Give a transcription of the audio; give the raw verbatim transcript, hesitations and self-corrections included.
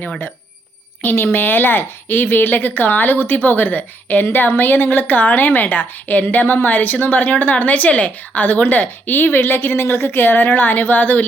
ഇനി മേലാൽ ഈ വീട്ടിലേക്ക് കാല് കുത്തി പോകരുത്. എന്റെ അമ്മയെ നിങ്ങൾ കാണുകയും വേണ്ട. എന്റെ അമ്മ മരിച്ചെന്നും പറഞ്ഞുകൊണ്ട് നടന്നേച്ചല്ലേ. അതുകൊണ്ട് ഈ വീട്ടിലേക്ക് ഇനി നിങ്ങൾക്ക് കയറാനുള്ള അനുവാദവും.